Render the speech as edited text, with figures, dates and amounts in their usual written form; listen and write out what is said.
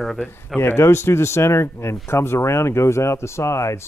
Of it. Okay. Yeah, it goes through the center and comes around and goes out the sides.